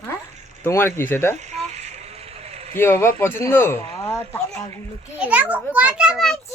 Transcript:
তোমার কি সেটা? কি বাবা পছন্দ? টাকাগুলো কি এইভাবে খরচা?